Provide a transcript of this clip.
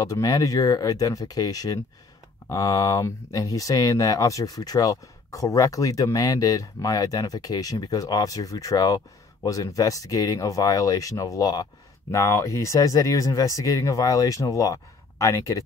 Demanded your identification, and he's saying that Officer Futrell correctly demanded my identification because Officer Futrell was investigating a violation of law. Now, he says that he was investigating a violation of law. I didn't get a